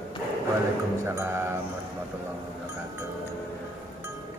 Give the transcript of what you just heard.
Waalaikumsalam warahmatullahi wabarakatuh.